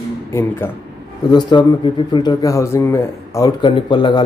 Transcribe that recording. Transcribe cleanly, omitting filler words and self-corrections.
इन का। तो दोस्तों अब मैं पीपी फिल्टर के हाउसिंग में आउट का निप्पल लगा।